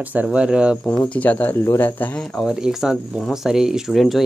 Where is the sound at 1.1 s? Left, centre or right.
Left.